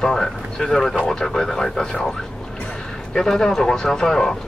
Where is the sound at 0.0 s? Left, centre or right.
Centre.